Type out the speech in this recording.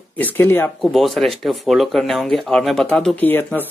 इसके लिए आपको बहुत सारे स्टेप फॉलो करने होंगे। और मैं बता दूं कि ये इतना